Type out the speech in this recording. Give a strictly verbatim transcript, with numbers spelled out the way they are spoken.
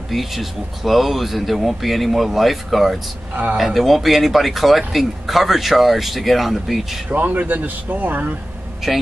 Beaches will close and there won't be any more lifeguards. Uh, and there won't be anybody collecting cover charge to get on the beach. Stronger than the storm. Change.